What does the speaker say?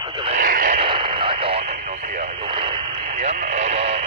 Andauernd hin und her. Also nicht hören, aber.